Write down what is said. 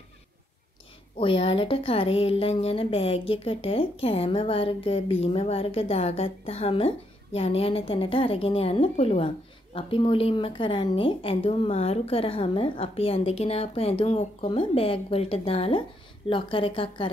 ඔයාලට කරේ එල්ලන් යන බෑග් එකට කෑම වර්ග, බීම වර්ග දාගත්තහම යන යන තැනට අරගෙන යන්න පුළුවන්. අපි මුලින්ම කරන්නේ ඇඳුම් මාරු කරාම අපි ඇඳගෙන ආපු ඇඳුම් ඔක්කොම බෑග් වලට දාලා ලොකර් එකක්.